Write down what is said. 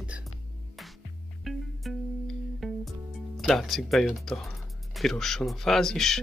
Látszik, bejött a piroson a fázis.